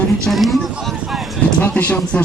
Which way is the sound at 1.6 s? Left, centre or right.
Centre.